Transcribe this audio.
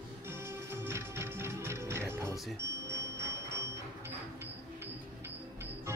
Gleich Pause.